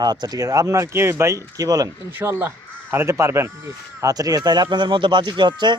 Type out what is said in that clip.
আচ্ছা ঠিক আছে। আপনার কি ভাই কি বলেন? ইনশাল্লাহ হারাতে পারবেন? জি। আচ্ছা ঠিক আছে, তাহলে আপনাদের মধ্যে বাজি কি হচ্ছে?